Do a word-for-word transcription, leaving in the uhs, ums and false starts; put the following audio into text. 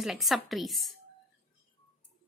Like subtrees.